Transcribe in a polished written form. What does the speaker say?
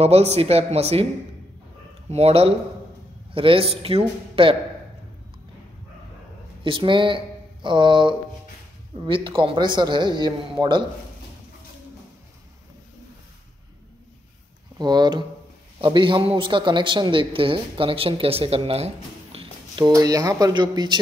Bubble CPAP machine model ResQPAP। इसमें with compressor है ये मॉडल। और अभी हम उसका कनेक्शन देखते हैं, कनेक्शन कैसे करना है। तो यहाँ पर जो पीछे